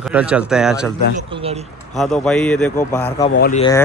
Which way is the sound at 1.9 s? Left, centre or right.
Centre.